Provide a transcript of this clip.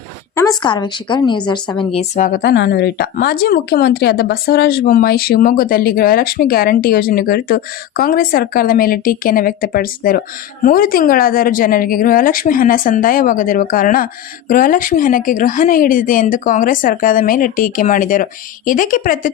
ನಮಸ್ಕಾರ ವೀಕ್ಷಕರೇ, ನ್ಯೂಸ್ 7ಗೆ ಸ್ವಾಗತ. ನಾನು ರೀಟಾ. ಮಾಜಿ ಮುಖ್ಯಮಂತ್ರಿಯಾದ ಬಸವರಾಜ ಬೊಮ್ಮಾಯಿ ಶಿವಮೊಗ್ಗದಲ್ಲಿ ಗೃಹಲಕ್ಷ್ಮಿ ಗ್ಯಾರಂಟಿ ಯೋಜನೆ ಕುರಿತು ಕಾಂಗ್ರೆಸ್ ಸರ್ಕಾರದ ಮೇಲೆ ಟೀಕೆಯನ್ನು ವ್ಯಕ್ತಪಡಿಸಿದರು. 3 ತಿಂಗಳಾದರೂ ಜನರಿಗೆ ಗೃಹಲಕ್ಷ್ಮಿ ಹಣ ಸಂದಾಯವಾಗದಿರುವ ಕಾರಣ ಗೃಹಲಕ್ಷ್ಮಿ ಹಣಕ್ಕೆ ಗ್ರಹಣ ಹಿಡಿದಿದೆ ಎಂದು ಕಾಂಗ್ರೆಸ್ ಸರ್ಕಾರದ ಮೇಲೆ ಟೀಕೆ ಮಾಡಿದರು. ಇದಕ್ಕೆ.